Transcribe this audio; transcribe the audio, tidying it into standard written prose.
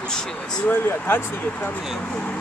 Случилось? პირველია, დაწიეთ რა მიკროფონი.